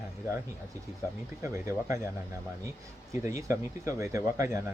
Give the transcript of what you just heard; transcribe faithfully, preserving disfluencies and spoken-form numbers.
เอตระหิ อาจิตถิสามิ ภิกขเวเทวกายานังนามานิ จิตยิสามิ ภิกขเวเทวกายานัง